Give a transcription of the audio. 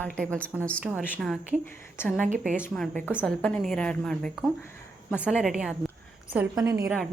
Table ಸ್ಪೂನಷ್ಟು ಅರಿಶಿನ ಹಾಕಿ ಚೆನ್ನಾಗಿ ಪೇಸ್ಟ್ ಮಾಡಬೇಕು. ಸ್ವಲ್ಪನೇ ನೀರು ಆ್ಯಡ್ ಮಾಡಬೇಕು. ಮಸಾಲೆ ರೆಡಿ ಆದ್ಮೇಲೆ ಸ್ವಲ್ಪನೇ ನೀರು ಆ್ಯಡ್.